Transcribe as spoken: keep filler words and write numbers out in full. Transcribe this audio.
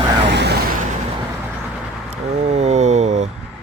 Nào. Ô.